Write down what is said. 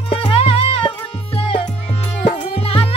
है उनसे मुँह ना।